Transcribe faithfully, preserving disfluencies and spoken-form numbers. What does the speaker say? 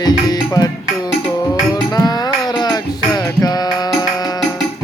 పట్టుకో నా రక్షక.